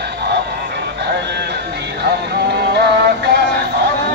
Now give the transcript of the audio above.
हाम्रो धरती हाम्रो आकाश।